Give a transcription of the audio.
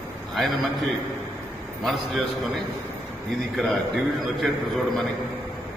ఆయన మంచి మనసు చేసుకొని ఇది ఇక్కడ డివిజన్ వచ్చేట్టు చూడమని.